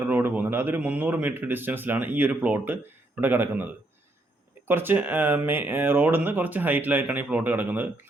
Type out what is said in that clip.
Road പോകുന്നുണ്ട്. അതൊരു 300 metre ഡിസ്റ്റൻസിലാണ് ഈ ഒരു പ്ലോട്ട് ഇവിടെ കിടക്കുന്നത്. കുറച്ച് റോഡിൽ നിന്ന് കുറച്ച് ഹൈറ്റിലായിട്ടാണ് ഈ പ്ലോട്ട് കിടക്കുന്നത്.